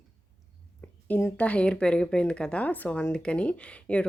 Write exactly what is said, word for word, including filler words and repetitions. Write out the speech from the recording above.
ఇంత హెయిర్ పెరిగిపోయింది కదా, సో అందుకని.